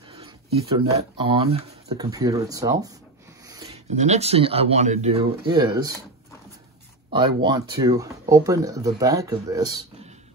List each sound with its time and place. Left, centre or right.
0.1 s speech: centre
7.1 s speech: centre